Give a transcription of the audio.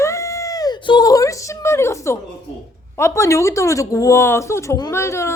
소가 훨씬 많이 갔어. 아빠는 여기 떨어졌고. 와, 소 정말 잘.